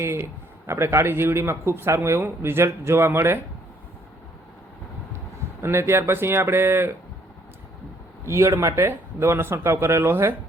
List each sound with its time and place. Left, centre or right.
0.0 s a man's voice: right
5.6 s a man's voice: right
8.2 s a man's voice: right